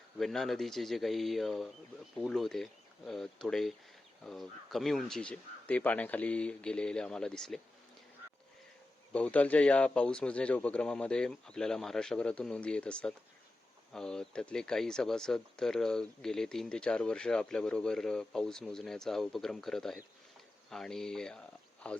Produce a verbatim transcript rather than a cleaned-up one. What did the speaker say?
वेण्णा नदीचे जे काही पूल होते थोडे कमी उंचीचे, ते पाण्याखाली गेलेले आम्हाला दिसले. भोवतालच्या या पाऊस मोजण्याच्या उपक्रमामध्ये आपल्याला महाराष्ट्रभरातून नोंदी येत असतात. त्यातले काही सभासद तर गेले तीन ते चार वर्ष आपल्याबरोबर पाऊस मोजण्याचा हा उपक्रम करत आहेत आणि आज.